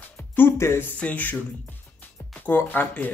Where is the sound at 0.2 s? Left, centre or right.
Left.